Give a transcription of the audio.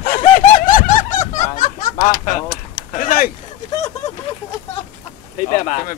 马，停。可以变吗？